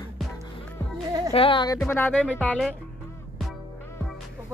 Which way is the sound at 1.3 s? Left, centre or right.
Centre.